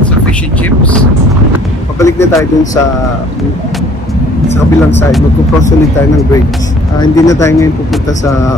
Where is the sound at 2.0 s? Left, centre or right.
Centre.